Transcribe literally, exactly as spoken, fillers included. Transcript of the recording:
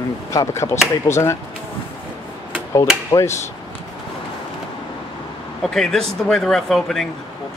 Pop a couple staples in it. Hold it in place. Okay, this is the way the rough opening will